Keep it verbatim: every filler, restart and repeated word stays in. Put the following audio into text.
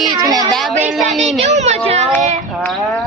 ને દાબેલી ને. કેવું મજા આવે.